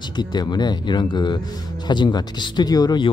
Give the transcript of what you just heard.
짓기 때문에 이런 그 사진관, 특히 스튜디오를.